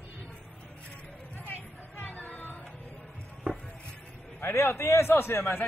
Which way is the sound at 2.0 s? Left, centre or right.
Left.